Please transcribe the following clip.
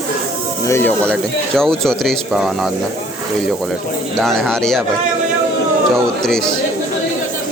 જોઈ low quality, 1430 ભાવનો આજનો. જોઈ લો ક્વોલિટી, દાણે હારી આ ભાઈ, 1430.